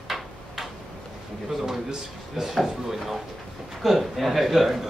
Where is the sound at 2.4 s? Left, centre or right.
Centre.